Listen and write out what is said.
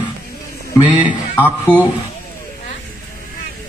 मैं आपको।